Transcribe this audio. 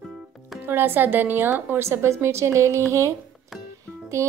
थोड़ा सा धनिया और सब्ज़ मिर्चें ले ली हैं। 3।